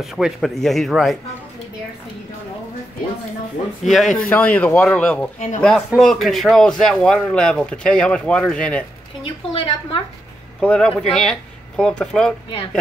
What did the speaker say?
Switch, but yeah, he's right. Probably there so you don't overfill and also. Yeah, it's telling you the water level. And that float controls that water level to tell you how much water's in it. Can you pull it up, Mark? Pull it up with your hand. Pull up the float. Yeah.